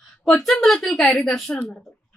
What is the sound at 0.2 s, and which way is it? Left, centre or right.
A woman's voice, centre.